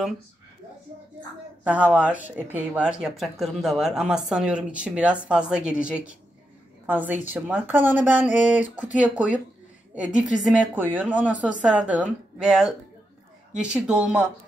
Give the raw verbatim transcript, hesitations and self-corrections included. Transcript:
Daha var, epey var. Yapraklarım da var ama sanıyorum içim biraz fazla gelecek. Fazla içim var. Kalanı ben e, kutuya koyup e, difrizime koyuyorum. Ondan sonra saradığım veya yeşil dolma.